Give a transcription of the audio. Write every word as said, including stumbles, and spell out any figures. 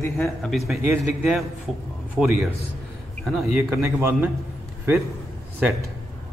दी है। अभी इसमें एज लिख दिया है फोर इयर्स, है ना। ये करने के बाद में फिर सेट।